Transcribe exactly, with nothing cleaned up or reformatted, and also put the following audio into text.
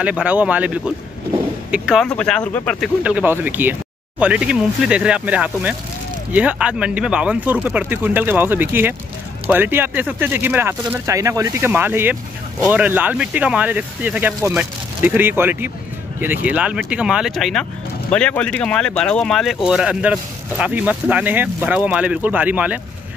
भरा हुआ माल है बिल्कुल। इक्यावन सौ पचास रुपये प्रति क्विंटल के भाव से बिकी है। क्वालिटी की मूंगफली देख रहे हैं आप मेरे हाथों में, यह आज मंडी में बावन सौ रुपये प्रति क्विंटल के भाव से बिकी है। क्वालिटी आप देख सकते हैं, देखिए मेरे हाथों के अंदर चाइना क्वालिटी का माल है ये, और लाल मिट्टी का माल है। देख सकते हैं जैसा कि आपको दिख रही है क्वालिटी, ये देखिए लाल मिट्टी का माल है, चाइना बढ़िया क्वालिटी का माल है, भरा हुआ माल है और अंदर काफ़ी मस्त दाने हैं, भरा हुआ माल है, बिल्कुल भारी माल है।